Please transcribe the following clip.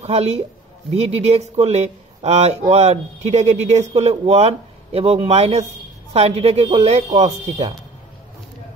খালি V ddx করলে, থিটাকে ddx করলে ওয়ান এবং মাইনাস সাইন থিটাকে করলে কস থিটা।